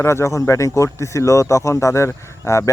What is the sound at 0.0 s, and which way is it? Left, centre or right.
Speech, left.